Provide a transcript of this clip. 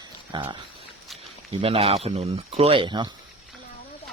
มีมะนาวขนุนกล้วยเนาะ มะนาวน่าจะ